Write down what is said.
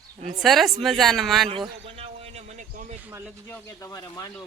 સરસ મજાનો માંડવો. બનાવવો એને મને કોમેન્ટમાં લખજો કે તમારે માંડવો.